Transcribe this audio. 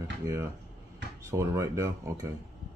Yeah. Just hold it right there. Okay.